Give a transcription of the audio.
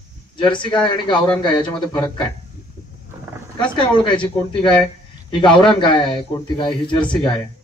Jersey गाय आणि गावरान गाय याच्यामध्ये फरक काय? कस काय ओळखायची कोणती गाय ही गावरान गाय आहे, कोणती गाय ही जर्सी गाय आहे?